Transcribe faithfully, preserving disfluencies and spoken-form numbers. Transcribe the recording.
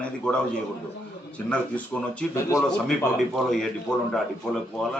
అనేది గొడవ చేయకూడదు. చిన్నగా తీసుకొని వచ్చి డిపోలో, సమీప డిపోలో, ఏ డిపోలో ఉంటే ఆ డిపోలోకి పోవాలా.